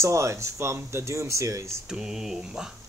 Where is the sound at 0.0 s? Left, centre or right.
Right.